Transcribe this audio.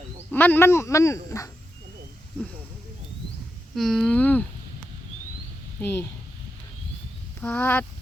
มัน นี่ พาด